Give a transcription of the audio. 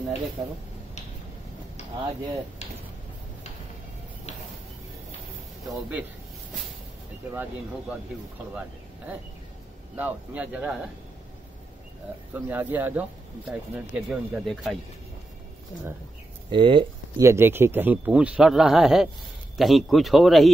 किनारे करो। आज 24, इसके बाद इन्हों का भी उखड़वा दे हैं। लाओ यहाँ जरा है, तुम आगे आ जाओ, उनका एक मिनट के दो, उनका दिखाई। ये देखिए कहीं पूंछ सड़ रहा है, कहीं कुछ हो रही।